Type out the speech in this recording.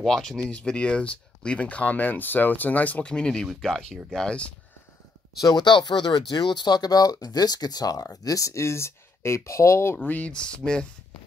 Watching these videos, leaving comments. So it's a nice little community we've got here, guys. So without further ado, let's talk about this guitar. This is a Paul Reed Smith.